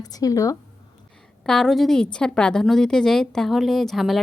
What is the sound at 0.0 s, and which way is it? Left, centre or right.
Speech, left.